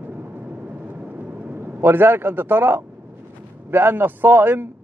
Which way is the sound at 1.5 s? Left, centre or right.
Right.